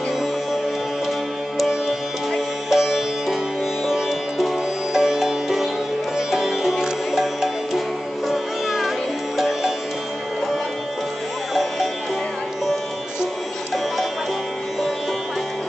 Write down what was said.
(no speech)